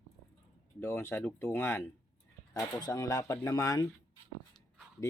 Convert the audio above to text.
Doon sa dugtungan. Tapos ang lapad naman.